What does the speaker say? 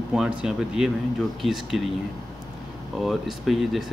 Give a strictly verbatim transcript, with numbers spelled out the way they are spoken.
Points यहाँ पे दिए हुए हैं जो कीज़ के लिए हैं और इस पर ये देख।